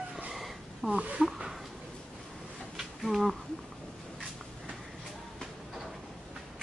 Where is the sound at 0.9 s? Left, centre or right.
Right.